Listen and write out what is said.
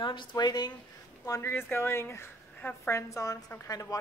Now I'm just waiting. Laundry is going. I have Friends on because I'm kind of watching.